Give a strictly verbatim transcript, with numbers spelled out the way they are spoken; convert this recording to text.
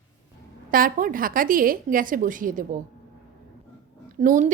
তারপর ঢাকা দিয়ে গ্যাসে বসিয়ে দেব। নুন।